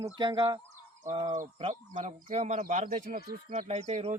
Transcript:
ముఖ్యంగా మన భారతదేశంలో చూసుకున్నట్లయితే ఈరోజు.